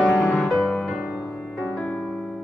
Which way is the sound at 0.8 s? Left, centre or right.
Centre.